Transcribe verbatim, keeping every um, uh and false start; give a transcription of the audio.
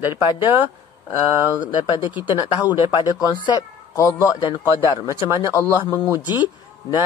Daripada uh, daripada kita nak tahu daripada konsep qada dan qadar. Macam mana Allah menguji.